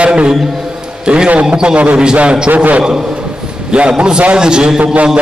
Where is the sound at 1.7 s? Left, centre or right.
Right.